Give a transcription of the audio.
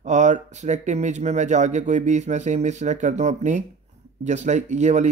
और select image में मैं जाके कोई भी इसमें से इमेज सेलेक्ट करता हूँ अपनी, जस्ट लाइक ये वाली।